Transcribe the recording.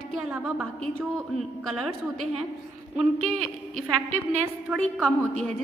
के अलावा बाकी जो कलर्स होते हैं उनके इफेक्टिवनेस थोड़ी कम होती है।